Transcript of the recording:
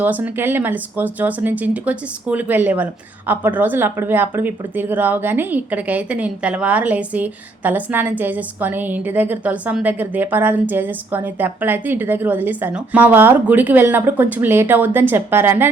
ట్యూషన్కి వెళ్ళి మళ్ళీ ట్యూషన్ నుంచి ఇంటికి వచ్చి స్కూల్కి వెళ్ళేవాళ్ళం. అప్పటి రోజులు అప్పటివి అప్పటివి ఇప్పుడు తిరిగి రావు. కానీ ఇక్కడికైతే నేను తెల్లవారు లేసి తలస్నానం చేసేసుకొని ఇంటి దగ్గర తులసమ్మ దగ్గర దీపారాధన చేసేసుకొని తెప్పలైతే ఇంటి దగ్గర వదిలేసాను. మా వారు గుడికి వెళ్ళినప్పుడు కొంచెం లేట్ అవుద్దని చెప్పారండి.